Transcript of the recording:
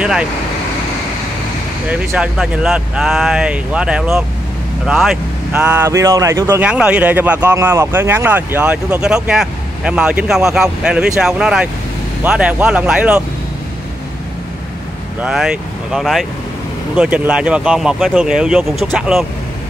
Này. Đây, phía sau chúng ta nhìn lên đây, quá đẹp luôn. Rồi video này chúng tôi ngắn thôi, giới thiệu cho bà con một cái ngắn thôi. Rồi chúng tôi kết thúc nha. M9030 đây là phía sau của nó đây, quá đẹp, quá lộng lẫy luôn. Đây bà con đấy, chúng tôi trình làng cho bà con một cái thương hiệu vô cùng xuất sắc luôn.